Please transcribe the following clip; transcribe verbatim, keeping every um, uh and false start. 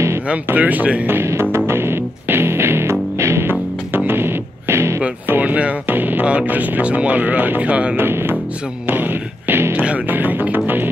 I'm thirsty. But for now, I'll just drink some water. I caught up some water to have a drink.